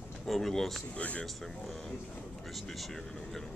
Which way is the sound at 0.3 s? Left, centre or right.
Centre.